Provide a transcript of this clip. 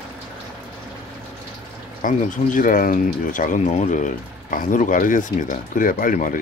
방금 손질한 요 작은 농어를 반으로 가르겠습니다. 그래야 빨리 마르겠습니다.